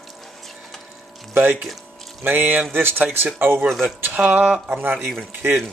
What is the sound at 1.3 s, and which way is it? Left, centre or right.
Speech, right.